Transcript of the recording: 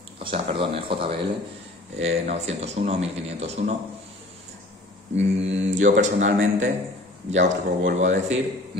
O sea, perdón, el JBL 901, 1501. Yo personalmente, ya os lo vuelvo a decir,